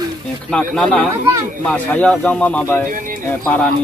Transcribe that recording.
Khna khna na, ma saya jang mama bai, para ni.